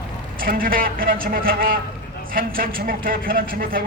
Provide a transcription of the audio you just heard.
천지도 편안치 못하고 산천초목도 편안치 못하고.